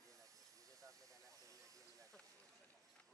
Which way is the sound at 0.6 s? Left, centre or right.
Right.